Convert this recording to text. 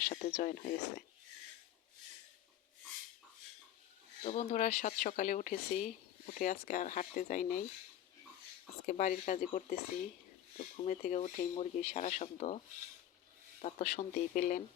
সাথে জয়েন হয়েছে। তো বন্ধুরা, সাত সকালে উঠেছি, উঠে আজকে আর হাঁটতে যাই নাই, আজকে বাড়ির কাজই করতেছি। তো ঘুমে থেকে উঠেই মুরগির সারা শব্দ তা তো শুনতেই পেলেন।